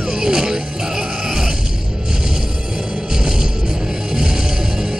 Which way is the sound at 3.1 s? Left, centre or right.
Centre.